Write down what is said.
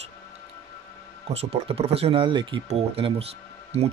Con soporte profesional, equipo, tenemos mucho.